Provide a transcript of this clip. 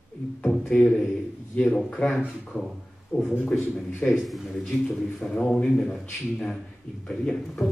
Il potere ierocratico ovunque si manifesti, nell'Egitto dei faraoni, nella Cina imperiale.